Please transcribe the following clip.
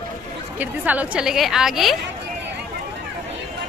कीर्ति सा लोग चले गए आगे।